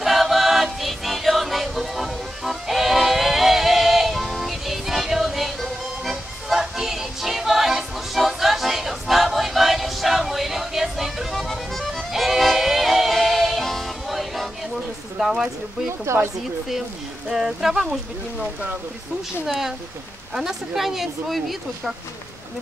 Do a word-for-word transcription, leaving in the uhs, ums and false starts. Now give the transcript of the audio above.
Трава, где зеленый луг, эй, где зеленый луг. Сладкие речи Ваня слушал, заживем с тобой, Ванюша, мой любезный друг. Эй, мой любезный. Можно создавать любые композиции. Трава может быть немного присушенная. Она сохраняет свой вид, вот как на